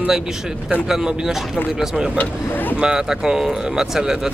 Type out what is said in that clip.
Najbliższy ten plan mobilności Prądy Plasmowe ma cele.